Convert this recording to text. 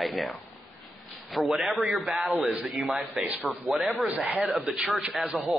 Now. For whatever your battle is that you might face, for whatever is ahead of the church as a whole.